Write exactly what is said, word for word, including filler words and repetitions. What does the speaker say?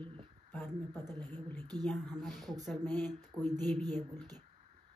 बाद में पता लगे बोले कि यहाँ हमारे खोकसर में कोई देवी है बोल के।